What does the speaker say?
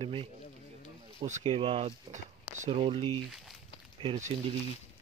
में, उसके बाद सरोली, फिर सिंदड़ी।